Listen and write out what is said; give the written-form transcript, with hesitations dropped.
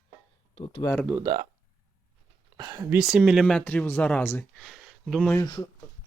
Тут твердо, да. 8 мм зарази. Думаю, що.